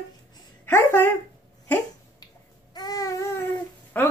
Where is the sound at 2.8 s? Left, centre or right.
Left.